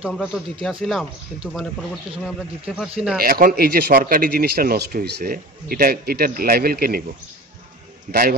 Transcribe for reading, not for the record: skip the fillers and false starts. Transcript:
তো আমরা তো দিতে আসছিলাম, কিন্তু মানে পরবর্তী সময় আমরা দিতে পারছি না। এখন এই যে সরকারি জিনিসটা নষ্ট হয়েছে, এটা লাইবেল কে নিব? দায়ভার।